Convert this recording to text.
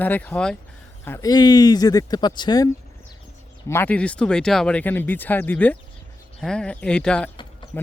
ধারে খাওয়ায়। আর এই যে দেখতে পাচ্ছেন মাটির স্তূপ, এইটা আবার এখানে বিছায় দিবে। হ্যাঁ, এইটা।